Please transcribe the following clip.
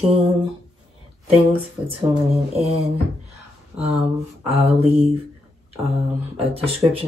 Thanks for tuning in. I'll leave a description.